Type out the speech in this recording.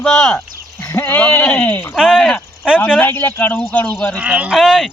બા. એ, એ પેલા કડવું કડવું કરે, કડવું. એ.